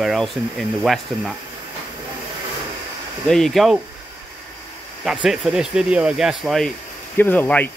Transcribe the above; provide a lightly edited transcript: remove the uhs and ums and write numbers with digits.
else in the West and that. But there you go. That's it for this video, I guess. Like, give us a like.